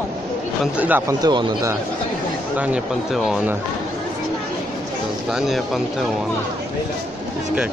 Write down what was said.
Да, Пантеона, да. Здание Пантеона. Здание Пантеона. Видите, какая